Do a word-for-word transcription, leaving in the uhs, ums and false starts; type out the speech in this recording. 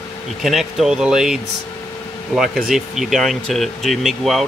You connect all the leads like as if you're going to do M I G welding.